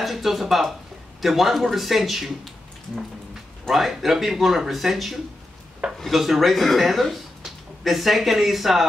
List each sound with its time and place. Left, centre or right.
0.0 s speech: centre
3.7 s speech: centre
5.8 s dishes: centre
6.1 s speech: centre